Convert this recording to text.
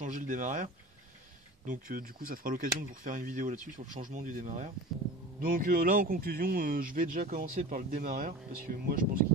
Changer le démarreur. Donc du coup ça fera l'occasion de vous refaire une vidéo là-dessus sur le changement du démarreur. Donc là en conclusion, je vais déjà commencer par le démarreur parce que moi je pense qu'il